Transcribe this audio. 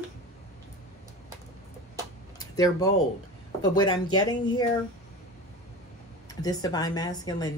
They're bold. But what I'm getting here, this divine masculine